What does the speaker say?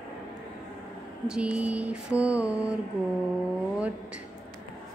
G for goat.